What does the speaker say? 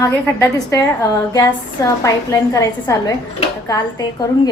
मागे खड्डा दिसतोय, गॅस पाईपलाईन करायचं चालू आहे, तर काल ते करून गेले.